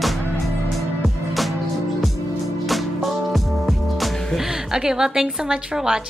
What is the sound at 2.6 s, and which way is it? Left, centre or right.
Music, centre.